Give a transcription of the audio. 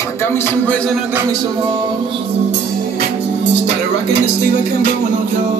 I got me some braids and I got me some hoes. Started rocking the sleeve, I can't blow with no joke.